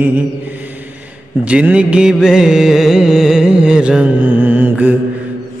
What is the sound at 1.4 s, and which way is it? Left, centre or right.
Music, right.